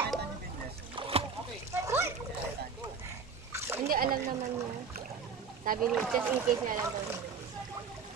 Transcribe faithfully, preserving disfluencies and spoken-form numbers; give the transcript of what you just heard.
Hindi, alam naman niya. Sabi niya, just in case niya alam daw niya.